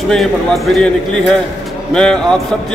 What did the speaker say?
में ये प्रभात फेरियाँ निकली है। मैं आप सब।